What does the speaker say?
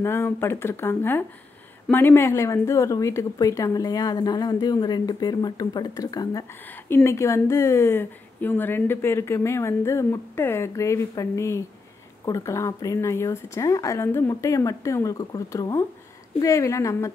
தான் படுத்திருக்காங்க. மணிமேகலை வந்து ஒரு வீட்டுக்கு போயிட்டாங்க இல்லையா, அதனால் வந்து இவங்க ரெண்டு பேர் மட்டும் படுத்திருக்காங்க. இன்றைக்கி வந்து இவங்க ரெண்டு பேருக்குமே வந்து முட்டை கிரேவி பண்ணி கொடுக்கலாம் அப்படின்னு நான் யோசித்தேன். அதில் வந்து முட்டையை மட்டும் இவங்களுக்கு கொடுத்துருவோம், கிரேவிலாம் நம்ம.